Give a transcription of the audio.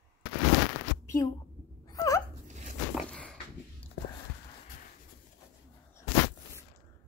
Pew.